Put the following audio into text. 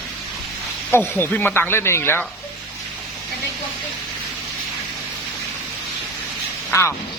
โอ้โห พี่มาตังเล่นเองอีกแล้ว อ้าว